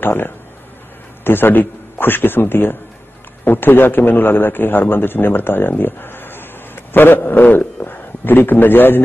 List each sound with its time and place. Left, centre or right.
0.0 s a man's voice: left